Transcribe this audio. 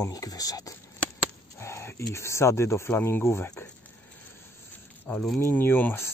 Wyszedł. I wsady do flamingówek. Aluminium.